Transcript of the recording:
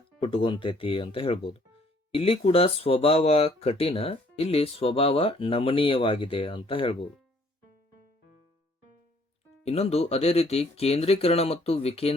ಹುಟ್ಟುಕೊಂತೈತಿ ಅಂತ ಹೇಳ್ಬೋದು. ಇಲ್ಲಿ ಕೂಡ ಸ್ವಭಾವ ಕಠಿಣ, ಇಲ್ಲಿ ಸ್ವಭಾವ ನಮನೀಯವಾಗಿದೆ ಅಂತ ಹೇಳ್ಬೋದು. ಇನ್ನೊಂದು ಅದೇ ರೀತಿ ಕೇಂದ್ರೀಕರಣ ಮತ್ತು.